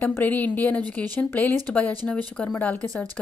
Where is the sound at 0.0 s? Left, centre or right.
Left.